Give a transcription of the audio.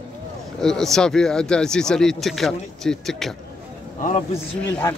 صافي هذا عزيز عليه التكه تيتكا. ربي زيتوني الحق.